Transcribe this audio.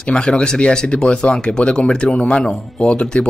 Imagino que sería ese tipo de Zoan que puede convertir a un humano o otro tipo